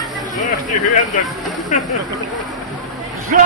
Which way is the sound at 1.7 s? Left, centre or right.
Left.